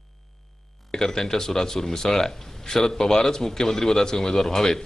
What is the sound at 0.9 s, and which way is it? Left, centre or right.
Speech, centre.